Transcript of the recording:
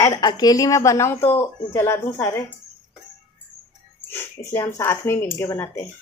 शायद अकेली मैं बनाऊं तो जला दूं सारे, इसलिए हम साथ में मिलके बनाते हैं।